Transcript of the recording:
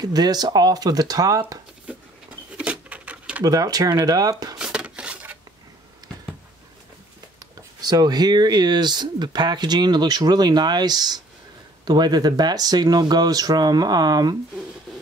This off of the top without tearing it up. So here is the packaging. It looks really nice. The way that the bat signal goes from